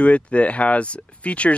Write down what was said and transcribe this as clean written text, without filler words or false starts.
It that has features.